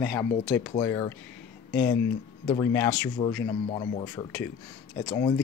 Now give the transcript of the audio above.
To have multiplayer in the remastered version of Modern Warfare 2. It's only the